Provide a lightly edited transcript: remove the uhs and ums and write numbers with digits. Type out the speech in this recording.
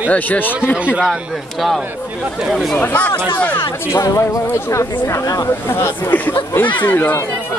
Esci, esci. Sei un grande, ciao. Vai, vai, vai, vai. In fila.